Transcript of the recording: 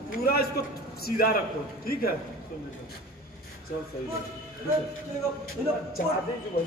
पूरा इसको सीधा रखो, ठीक है? सब सही है। ज्यादा जो।